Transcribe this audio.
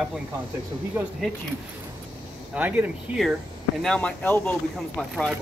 Grappling context. So he goes to hit you, and I get him here, and now my elbow becomes my pry bar.